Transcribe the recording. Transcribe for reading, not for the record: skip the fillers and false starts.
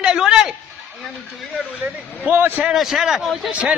Đây luôn đi. Ô, xe này, xe này, xe.